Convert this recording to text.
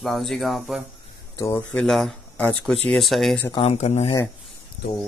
बाबूजी गांव पर। तो फिलहाल आज कुछ ऐसा ऐसा काम करना है। तो।